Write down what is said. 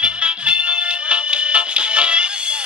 (no speech)